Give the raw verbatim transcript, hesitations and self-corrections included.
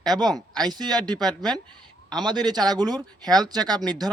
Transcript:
এবং ICAR department আমাদের এই চারাগুলোর health check up নির্ধারণ।